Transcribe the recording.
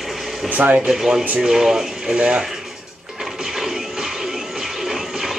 We're trying to get 1-2 in there.